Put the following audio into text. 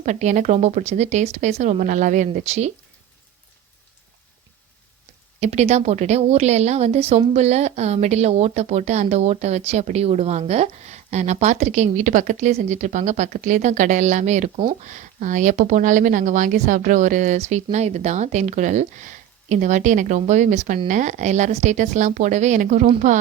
But எனக்கு ரொம்ப பிடிச்சது. டேஸ்ட் வைஸும் ரொம்ப நல்லாவே இருந்துச்சு. இப்படி தான் போட்டுட்டேன். ஊரில் எல்லாம் வந்து சொம்பில் மிடில் ஓட்டை போட்டு அந்த ஓட்டை வச்சு அப்படி விடுவாங்க. நான் பார்த்துருக்கேன், எங்கள் வீட்டு பக்கத்துலேயே செஞ்சிட்ருப்பாங்க. பக்கத்துலேயே தான் கடை எல்லாமே இருக்கும். எப்போ போனாலுமே நாங்கள் வாங்கி சாப்பிட்ற ஒரு ஸ்வீட்னால் இதுதான் தேன்குழல். இந்த வாட்டி எனக்கு ரொம்பவே மிஸ் பண்ணேன். எல்லோரும் ஸ்டேட்டஸ்லாம் போடவே எனக்கும் ரொம்ப.